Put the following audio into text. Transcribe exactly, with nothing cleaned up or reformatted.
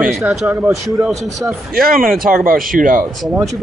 Start talking about shootouts and stuff? Yeah, I'm going to talk about shootouts. Well, why don't you